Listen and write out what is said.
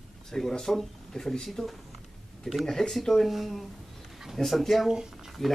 De corazón, te felicito, que tengas éxito en Santiago. Y la